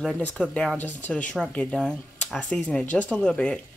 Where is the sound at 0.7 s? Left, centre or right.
Left.